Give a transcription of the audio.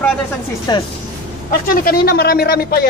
Brothers and sisters. Actually, kanina marami-rami pa yan.